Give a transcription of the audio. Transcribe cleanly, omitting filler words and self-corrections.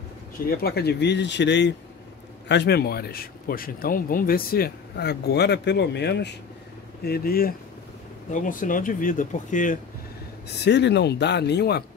Tirei a placa de vídeo e tirei as memórias. Poxa, então vamos ver se agora pelo menos ele dá algum sinal de vida, porque se ele não dá nenhuma.